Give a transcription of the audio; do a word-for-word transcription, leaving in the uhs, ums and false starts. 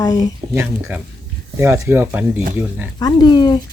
ยังครับ แต่ว่าเชื่อฝันดีอยู่นะ ฝันดี